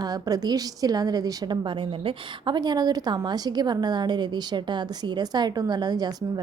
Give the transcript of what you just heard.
പ്രതീക്ഷിച്ചില്ല എന്ന് രതീഷേട്ടൻ പറയുന്നുണ്ട്. അപ്പം ഞാനതൊരു തമാശയ്ക്ക് പറഞ്ഞതാണ് രതീഷേട്ടൻ, അത് സീരിയസ് ആയിട്ടൊന്നും അല്ലാതെ ജാസ്മിൻ.